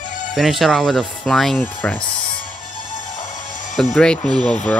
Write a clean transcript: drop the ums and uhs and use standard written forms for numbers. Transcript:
Finish it off with a flying press. A great move overall.